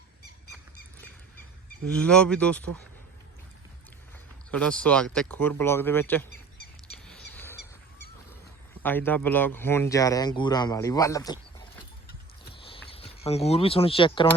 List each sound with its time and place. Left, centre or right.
1.9 s speech: centre
4.5 s speech: centre
6.8 s bird: centre
8.8 s speech: centre
12.5 s a sound: centre